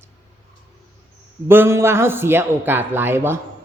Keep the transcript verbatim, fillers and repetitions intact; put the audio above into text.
เบิ่งว่าเฮาเสียโอกาสหลายบ่